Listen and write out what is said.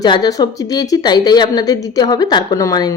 যা যা সবজি দিয়েছি তাই তাই আপনাদের দিতে হবে, তার কোনো মানে নেই।